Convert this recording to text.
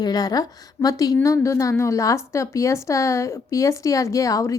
ಹೇಳ್ಯಾರ. ಮತ್ತು ಇನ್ನೊಂದು, ನಾನು ಲಾಸ್ಟ್ PSTRಗೆ ಯಾವ ರೀತಿ.